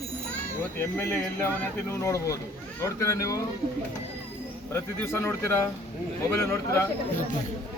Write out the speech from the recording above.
ಇವತ್ತು MLA ಎಲ್ಲಿ ಅವನೇ ಅಂತ ನೀವು ನೋಡ್ಬೋದು. ನೋಡ್ತೀರಾ ನೀವು? ಪ್ರತಿ ದಿವಸ ನೋಡ್ತೀರಾ? ಮೊಬೈಲ್ ನೋಡ್ತೀರಾ?